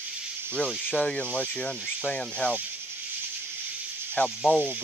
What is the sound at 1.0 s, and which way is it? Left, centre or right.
Speech, left.